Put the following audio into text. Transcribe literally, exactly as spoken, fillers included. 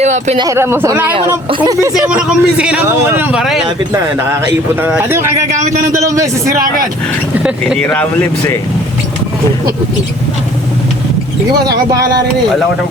Di ba, pinahiram mo sa Wala mo na, kumbinsi mo na kumbinsi na bumili ng baril. Malapit na, nakakaipon na nga. Ano, kagagamit na ng dalawang beses si Ragan. Pinira mo lips eh. Sige boss, ako bahala rin eh. Wala ko.